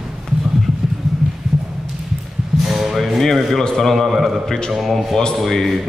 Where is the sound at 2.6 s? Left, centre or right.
Centre.